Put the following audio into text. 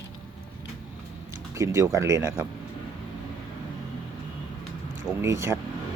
พิมพ์เดียวกันเลยนะครับ องค์นี้ชัด